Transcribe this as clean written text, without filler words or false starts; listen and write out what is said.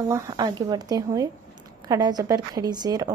आगे बढ़ते हुए खड़ा ज़बर खड़ी ज़ेर।